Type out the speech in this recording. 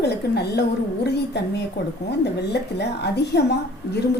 நல்ல ஒரு உறுதித்தன்மையை கொடுக்கும். இந்த வெல்லத்தில் அதிகமாக இரும்பு